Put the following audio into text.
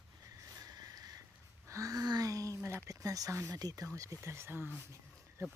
Ay, malapit na sana dito ang hospital sa amin. Sa